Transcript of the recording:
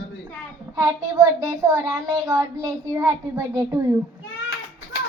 Happy birthday, Sora. May God bless you. Happy birthday to you.